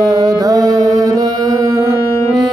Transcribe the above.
ध।